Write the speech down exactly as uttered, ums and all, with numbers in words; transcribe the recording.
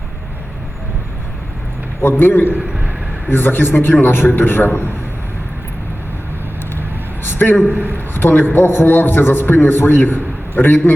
Одним із захисників нашої держави. З тим, хто не ховався за спини своїх рідних.